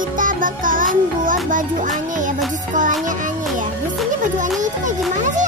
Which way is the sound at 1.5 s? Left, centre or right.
Right.